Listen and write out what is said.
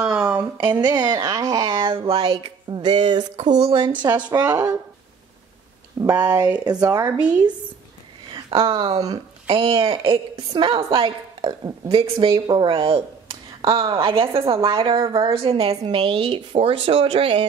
And then I have like this cooling chest rub by Zarbee's. And it smells like Vicks Vapor Rub. I guess it's a lighter version that's made for children.